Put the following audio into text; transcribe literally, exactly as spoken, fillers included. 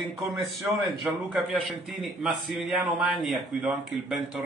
In connessione Gianluca Piacentini, Massimiliano Magni, a cui do anche il bentornato.